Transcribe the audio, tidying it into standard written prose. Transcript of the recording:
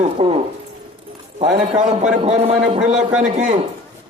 ఆయన కాలం పరిపూర్ణమైనప్పుడు లోకానికి.